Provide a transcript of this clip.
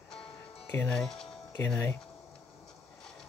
Can I? Can I?